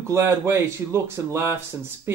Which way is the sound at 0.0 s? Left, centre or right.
Right.